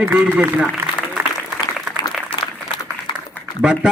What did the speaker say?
BEd చేసిన. బత్తా.